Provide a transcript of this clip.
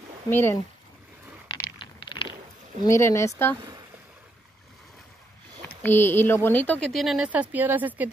Miren. Miren esta. Y lo bonito que tienen estas piedras es que